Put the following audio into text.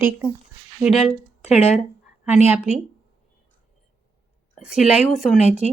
Needle threader आणि आपली शिलाई उसवण्याची.